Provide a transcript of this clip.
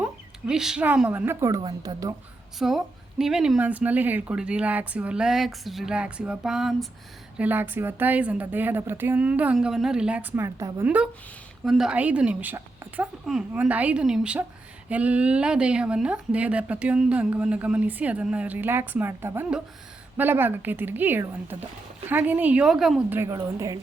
ವಿಶ್ರಾಮವನ್ನು ಕೊಡುವಂಥದ್ದು. ಸೊ ನೀವೇ ನಿಮ್ಮ ಮನಸ್ಸಿನಲ್ಲಿ ಹೇಳ್ಕೊಡಿ, relax your legs, relax your palms, relax your thighs ಅಂತ. ದೇಹದ ಪ್ರತಿಯೊಂದು ಅಂಗವನ್ನು ರಿಲ್ಯಾಕ್ಸ್ ಮಾಡ್ತಾ ಬಂದು ಒಂದು 5 ನಿಮಿಷ ಅಥವಾ ಒಂದು 5 ನಿಮಿಷ ಎಲ್ಲ ದೇಹವನ್ನು, ದೇಹದ ಪ್ರತಿಯೊಂದು ಅಂಗವನ್ನು ಗಮನಿಸಿ ಅದನ್ನು ರಿಲ್ಯಾಕ್ಸ್ ಮಾಡ್ತಾ ಬಂದು ಬಲಭಾಗಕ್ಕೆ ತಿರುಗಿ ಏಳುವಂಥದ್ದು. ಹಾಗೆಯೇ ಯೋಗ ಮುದ್ರೆಗಳು ಅಂತ ಹೇಳ್ತೀವಿ.